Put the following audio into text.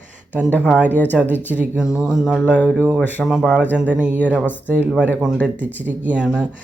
തന്റെ ഭാര്യ ചതിച്ചിരിക്കുന്നു എന്നുള്ള ഒരു വിഷമം ബാലചന്ദ്രനെ ഈ ഒരു അവസ്ഥയിൽ വരെ കൊണ്ടെത്തിച്ചിരിക്കുകയാണ്.